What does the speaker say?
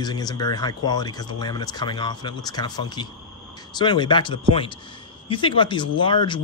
Using isn't very high quality because the laminate's coming off and it looks kind of funky. So anyway, back to the point. You think about these large